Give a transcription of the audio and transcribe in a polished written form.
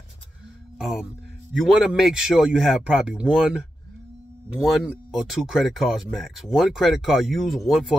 You want to make sure you have probably one or two credit cards max. One credit card, use one for